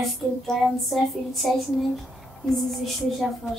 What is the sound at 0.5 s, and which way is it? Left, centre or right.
A woman's voice, centre.